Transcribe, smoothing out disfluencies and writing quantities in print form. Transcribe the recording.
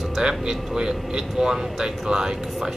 To tap, it won't take like 5.